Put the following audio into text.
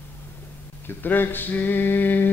Και τρέξει.